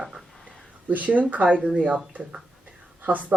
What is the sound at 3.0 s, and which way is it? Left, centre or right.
Speech, right.